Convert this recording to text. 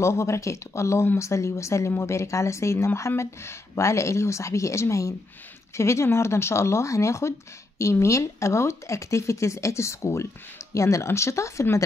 الله وبركاته. اللهم صل وسلم وبارك على سيدنا محمد وعلى آله وصحبه أجمعين. في فيديو النهاردة إن شاء الله هناخد email about activities at school، يعني الأنشطة في المدرسة.